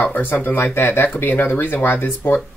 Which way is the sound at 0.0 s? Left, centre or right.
Left.